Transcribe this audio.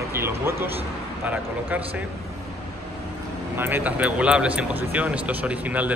Aquí los huecos para colocarse. Manetas regulables en posición, esto es original de